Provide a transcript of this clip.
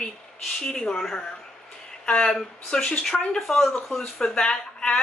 Be cheating on her. So she's trying to follow the clues for that.